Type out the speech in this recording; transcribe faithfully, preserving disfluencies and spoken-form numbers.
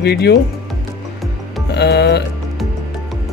Video. Uh,